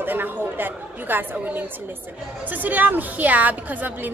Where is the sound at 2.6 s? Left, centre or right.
Right.